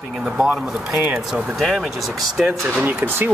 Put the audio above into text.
In the bottom of the pan, so the damage is extensive, and you can see.